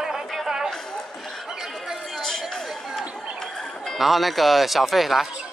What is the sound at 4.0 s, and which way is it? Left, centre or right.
Speech, centre.